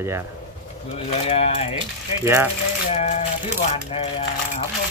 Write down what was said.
Dạ. Rồi Hiển, cái phiếu bảo hành này không có.